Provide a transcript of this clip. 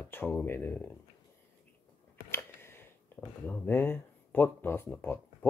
처음에는. 자, 그 다음에 but 나왔습니다. but.